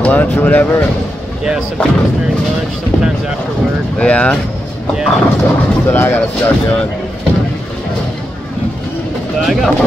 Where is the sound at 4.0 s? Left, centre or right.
Centre.